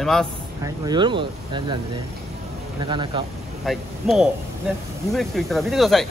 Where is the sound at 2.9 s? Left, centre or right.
Centre.